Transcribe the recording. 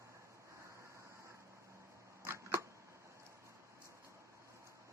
(no speech)